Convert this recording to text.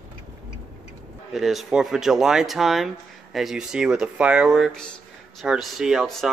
It is 4th of July time, as you see with the fireworks. It's hard to see outside.